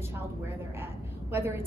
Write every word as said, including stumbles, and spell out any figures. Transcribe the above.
Child where they're at, whether it's